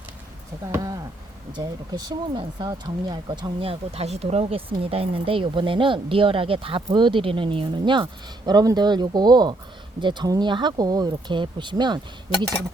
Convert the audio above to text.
제가 이제 이렇게 심으면서 정리할 거 정리하고 다시 돌아오겠습니다 했는데, 요번에는 리얼하게 다 보여드리는 이유는요, 여러분들 요거 이제 정리하고 이렇게 보시면 여기 지금.